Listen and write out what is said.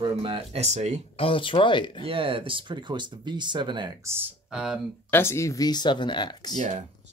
From SE. Oh, that's right. Yeah, this is pretty cool. It's the V7X. SE V7X. Yeah.